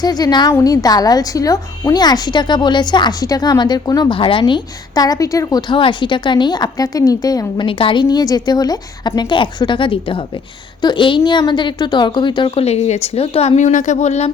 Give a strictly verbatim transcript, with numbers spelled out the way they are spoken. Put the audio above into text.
যে না, উনি দালাল ছিল, উনি আশি টাকা বলেছে, আশি টাকা আমাদের কোনো ভাড়া নেই, তারাপীঠের কোথাও আশি টাকা নেই, আপনাকে নিতে মানে গাড়ি নিয়ে যেতে হলে আপনাকে একশো টাকা দিতে হবে। তো এই নিয়ে আমাদের একটু তর্ক বিতর্ক লেগে গেছিলো। তো আমি ওনাকে বললাম।